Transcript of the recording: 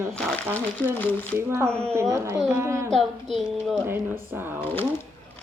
โนเสาร์ตั้งให้เพื่อนดูซิว่า ของ มันเป็นอะไร ปืน บ้าง ที่เรายิงเลย ไดโนเสาร์